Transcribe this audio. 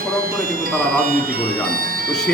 স্মরণ করে কিন্তু তারা রাজনীতি করে যান। তো।